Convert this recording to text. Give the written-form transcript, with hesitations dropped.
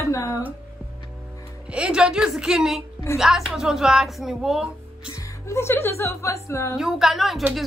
Now. Introduce Kini. Ask what you want to ask me. Whoa. Introduce yourself first now. You cannot introduce.